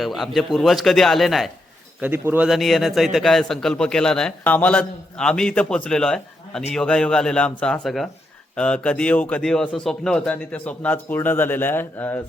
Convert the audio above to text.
आमचे पूर्वज कधी आले नाही, कधी पूर्वजांनी येण्याचा इथं काय संकल्प केला नाही. आम्ही इथं पोचलेलो आहे आणि योगायोग आलेला आमचा हा सगळा. कधी येऊ कधी येऊ असं स्वप्न होतं आणि ते स्वप्न आज पूर्ण झालेलं आहे.